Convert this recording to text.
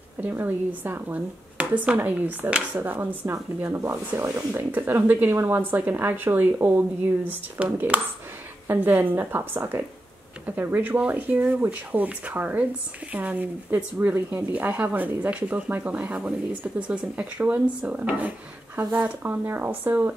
I didn't really use that one. This one I used though, so that one's not going to be on the blog sale, I don't think, because I don't think anyone wants like an actually old used phone case. And then a PopSocket. I've got a Ridge wallet here, which holds cards, and it's really handy. I have one of these. Actually, both Michael and I have one of these, but this was an extra one, so I'm gonna have that on there also.